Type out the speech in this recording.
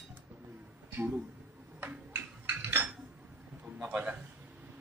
Tulog. Huwag na pala.